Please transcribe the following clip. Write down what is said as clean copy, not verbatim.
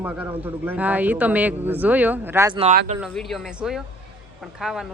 થોડુંક. હા, એ તો મેં જોયો, રાજનો આગળનો વિડીયો મેં જોયો, પણ ખાવાનું.